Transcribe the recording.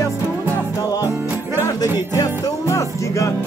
У нас талант, граждане теста, у нас гигант.